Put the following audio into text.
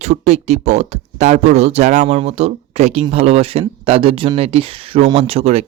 ছোট্ট একটি পথ, তারপরও যারা আমার মতো ট্রেকিং ভালোবাসেন তাদের জন্য এটি রোমাঞ্চকর।